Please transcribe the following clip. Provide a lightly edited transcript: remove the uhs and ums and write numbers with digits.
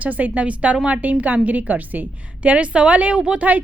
સહિતના વિસ્તારોમાં આ ટીમ કામગીરી કરશે. ત્યારે સવાલ એ ઊભો થાય.